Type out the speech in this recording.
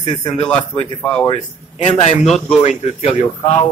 In the last 24 hours, and I'm not going to tell you how.